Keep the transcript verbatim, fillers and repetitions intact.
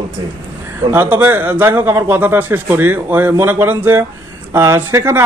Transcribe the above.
তবে যাই হোক, আমার কথাটা শেষ করি। মনে করেন যে সেখানে।